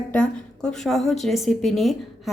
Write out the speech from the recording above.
একটা খুব সহজ রেসিপি নিয়ে।